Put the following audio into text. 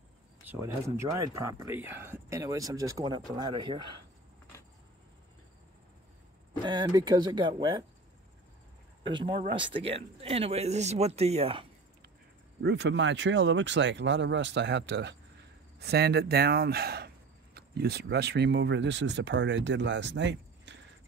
So it hasn't dried properly. Anyways, I'm just going up the ladder here. And because it got wet, there's more rust again. Anyway, this is what the roof of my trailer looks like. A lot of rust. I have to sand it down, use rust remover. This is the part I did last night.